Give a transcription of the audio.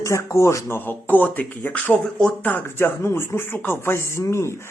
Для кожного, котики, якщо ви отак вдягнулись, ну, сука, возьми.